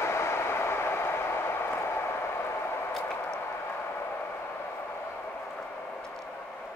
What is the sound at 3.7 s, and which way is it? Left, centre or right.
Vehicle, left.